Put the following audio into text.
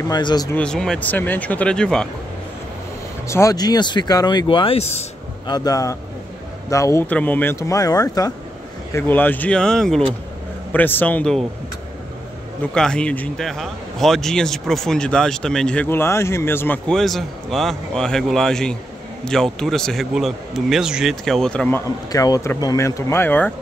Mas as duas, uma é de semente, outra é de vácuo. As rodinhas ficaram iguais a da outra Momento Maior, tá? Regulagem de ângulo, pressão do carrinho de enterrar. Rodinhas de profundidade também de regulagem, mesma coisa. Lá, a regulagem de altura se regula do mesmo jeito que a outra Momento Maior.